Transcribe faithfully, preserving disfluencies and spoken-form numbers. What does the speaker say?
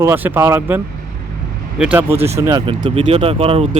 প্রবাসে পা রাখবেন, এটা বুঝে শুনে আসবেন। তো ভিডিওটা করার উদ্দেশ্য।